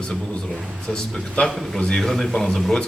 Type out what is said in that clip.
Це було зроблено. Це спектакль, розіграний паном Забродським.